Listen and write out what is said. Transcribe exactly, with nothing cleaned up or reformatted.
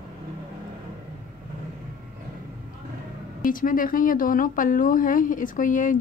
बीच में देखें ये दोनों पल्लू है, इसको ये।